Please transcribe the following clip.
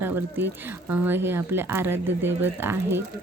वरती हे आपले आराध्य दैवत आहे.